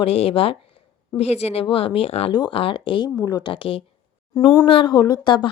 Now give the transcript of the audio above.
করে এবার ভেজে নেব আমি আলু আর এই মূলোটাকে। নুন আর হলুদটা।